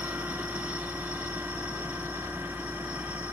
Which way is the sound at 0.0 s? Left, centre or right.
Right.